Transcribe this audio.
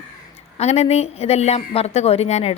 അങ്ങനെ ഇനി ഇതെല്ലാം വറുത്ത് കോരി ഞാൻ.